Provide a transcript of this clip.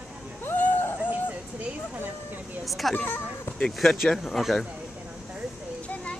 Okay, so today's kind of going to be a little It's cut. It cut you? Okay. And on Thursday.